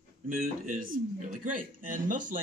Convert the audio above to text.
Mood is really great, and most